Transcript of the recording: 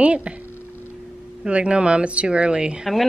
They're like, no, Mom, it's too early. I'm going